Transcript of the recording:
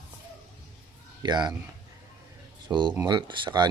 Yan. So, saka.